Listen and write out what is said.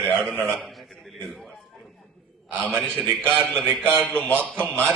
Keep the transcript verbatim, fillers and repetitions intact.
ఆడున్నాడు తెలియదు. ఆ మనిషి రికార్డులు రికార్డులు మొత్తం.